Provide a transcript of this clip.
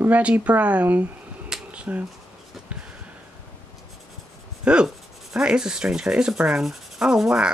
Reddy brown. So, oh, that is a strange colour. It is a brown. Oh wow.